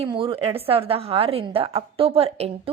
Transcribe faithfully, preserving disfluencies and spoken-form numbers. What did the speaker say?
ಮೂರು ಎರಡು ಸಾವಿರದ ಆರರಿಂದ ಅಕ್ಟೋಬರ್ ಎಂಟು.